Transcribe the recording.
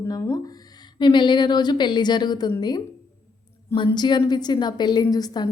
ఉన్నాము. మేము వెళ్ళిన రోజు పెళ్ళి జరుగుతుంది. మంచిగా అనిపించింది ఆ పెళ్ళిని చూస్తా.